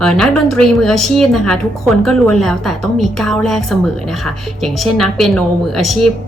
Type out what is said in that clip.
นักดนตรีมืออาชีพนะคะ ทุกคนก็ล้วนแล้วแต่ต้องมีก้าวแรกเสมอนะคะ อย่างเช่นนักเปียโนมืออาชีพ